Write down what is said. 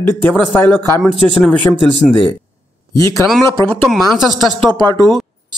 రెడ్డి తీవ్రస్థాయిలో కామెంట్స్ చేసిన విషయం తెలిసిందే. ఈ క్రమంలో ప్రభుత్వం మాన్సాస్ ట్రస్ట్తో పాటు